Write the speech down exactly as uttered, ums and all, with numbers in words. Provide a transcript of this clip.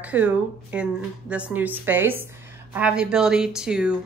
Raku in this new space. I have the ability to